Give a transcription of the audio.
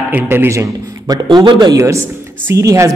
intelligent. But over the years, Siri has